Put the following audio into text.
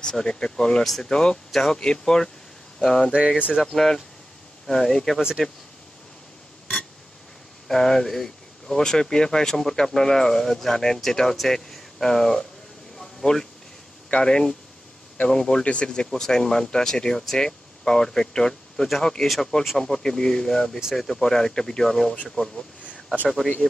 Sorry, একটা call আসছে। তো যা হোক, এরপর দেখা গেছে যে আপনার এই ক্যাপাসিটিভ, আর অবশ্যই পিএফআই সম্পর্কে আপনারা জানেন, যেটা হচ্ছে ভোল্ট কারেন্ট এবং ভোল্টেজের যে কোসাইন মানটা সেটি হচ্ছে পাওয়ার ফ্যাক্টর। তো যা হোক, এই সকল সম্পর্কে বিস্তারিত পরে আরেকটা ভিডিও আমি অবশ্যই করব। আশা করি।